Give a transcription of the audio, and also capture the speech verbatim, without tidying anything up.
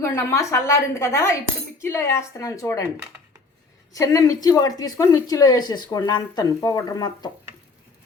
అమ్మా, చల్లారింది కదా, ఇప్పుడు మిర్చిలో వేస్తున్నాను చూడండి. చిన్న మిర్చి ఒకటి తీసుకొని మిర్చిలో వేసేసుకోండి అంతను పౌడర్ మొత్తం.